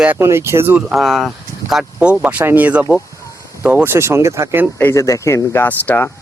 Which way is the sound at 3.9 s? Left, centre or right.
Right.